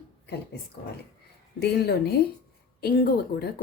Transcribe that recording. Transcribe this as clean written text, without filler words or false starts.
కలిపేసుకోవాలి. దీనిలోనే ఇంగువ కూడా.